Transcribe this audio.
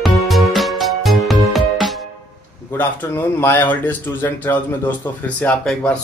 Good afternoon, Maya holidays tours and travels में दोस्तों फिर से आपका एक बार।